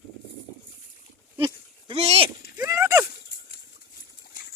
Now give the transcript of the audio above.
Bibi.